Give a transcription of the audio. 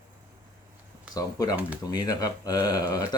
สองผู้นำอยู่ตรงนี้นะครับ